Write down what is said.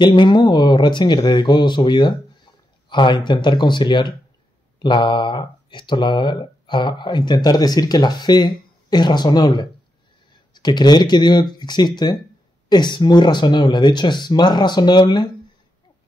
Y él mismo, Ratzinger, dedicó su vida a intentar conciliar a intentar decir que la fe es razonable, que creer que Dios existe es muy razonable. De hecho, es más razonable.